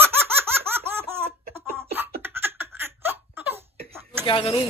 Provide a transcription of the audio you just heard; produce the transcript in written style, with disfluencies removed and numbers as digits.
क्या करूं?